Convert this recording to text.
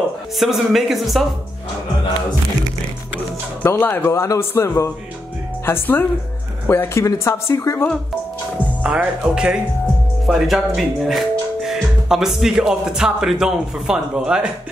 Someone's been making some stuff? I don't know, nah, it was me, it was me. It wasn't Slim. Don't lie, bro. I know it's Slim, bro. Has Slim? Wait, I keeping the top secret, bro? Alright, okay. Fadi, drop the beat, man. I'ma speak it off the top of the dome for fun, bro. Alright?